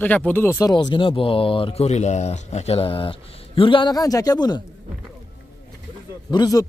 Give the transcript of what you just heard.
Kapoti do'stlar ozgina bor, ko'ringlar, akalar. Yurgani qancha aka buni? 130.